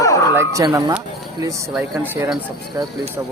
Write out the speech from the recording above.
Like చేయండి అన్న. Please like and share and subscribe please.